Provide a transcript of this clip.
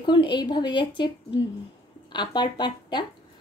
দেখুন এইভাবে যাচ্ছে আপার পার্টটা।